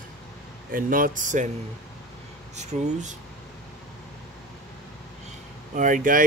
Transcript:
and nuts and screws. Alright guys.